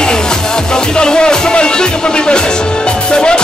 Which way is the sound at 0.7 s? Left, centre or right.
Centre.